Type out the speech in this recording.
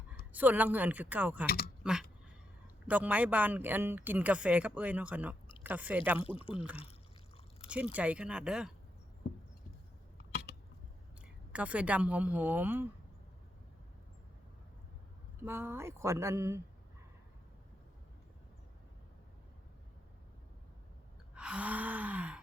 สวนหลังเฮือนคือเก่าค่ะ มา ดอกไม้บานอันกินกาแฟกับเอ้ยเนาะค่ะเนาะกาแฟดำอุ่นๆค่ะ ชื่นใจขนาดเด้อ กาแฟดำหอมๆ ไม้ขวัญอัน